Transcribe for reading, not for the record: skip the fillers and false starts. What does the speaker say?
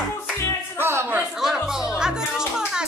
Consciência na Fala, amor. Agora fala logo. Agora deixa eu falar.